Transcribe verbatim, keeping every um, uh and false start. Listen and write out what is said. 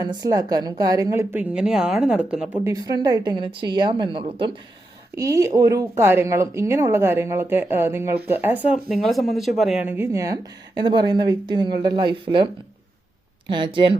മനസ്സിലാക്കാനും കാര്യങ്ങൾ ഇപ്പോൾ ഇങ്ങനെയാണ് നടക്കുന്നത്, അപ്പോൾ ഡിഫറെന്റ് ആയിട്ട് എങ്ങനെ ചെയ്യാമെന്നുള്ളതും ഈ ഒരു കാര്യങ്ങളും ഇങ്ങനെയുള്ള കാര്യങ്ങളൊക്കെ ആ, നിങ്ങൾക്ക് ആസ് എ നിങ്ങളെ സംബന്ധിച്ച് പറയുകയാണെങ്കിൽ ഞാൻ എന്ന് പറയുന്ന വ്യക്തി നിങ്ങളുടെ ലൈഫിൽ ജനറൽ.